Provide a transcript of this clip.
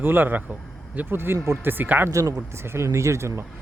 Regular রাখো, যে প্রতিদিন পড়তেছি, কার জন্য পড়তেছি, আসলে নিজের জন্য।